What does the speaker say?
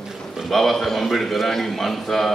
पण बाबासाहेब आंबेडकरांनी माणसा.